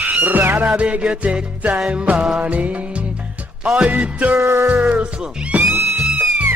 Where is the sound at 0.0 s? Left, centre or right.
Right.